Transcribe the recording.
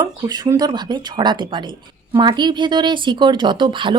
খুব সুন্দরভাবে ছড়াতে পারে। মাটির ভেতরে শিকড় যত ভালো।